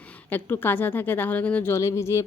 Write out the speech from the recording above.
একটু কাঁচা থাকে তাহলে কিন্তু জলে ভিজিয়ে।